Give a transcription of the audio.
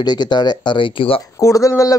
വീഡിയോയ്ക്ക് താഴെ അറിയിക്കുക. കൂടുതൽ നല്ല